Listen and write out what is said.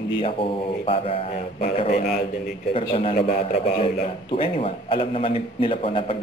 Hindi ako para Ayan, para kay magkaroon ng Alden Richards, personal na agenda trabaho-trabaho lang. to anyone. Alam naman nila po na pag